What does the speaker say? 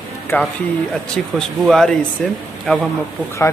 काफ़ी अच्छी खुशबू आ रही है इससे। अब हम आपको खा।